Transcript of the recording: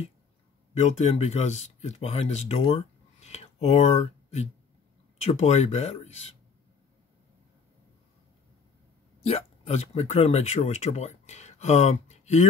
built in because it's behind this door, or the AAA batteries. Yeah, I was trying to make sure it was AAA. Here.